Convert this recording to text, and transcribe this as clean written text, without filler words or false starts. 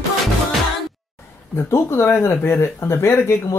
இந்த தூக்குதுரைங்கிற பேர், அந்த பேரை கேட்கும்போது.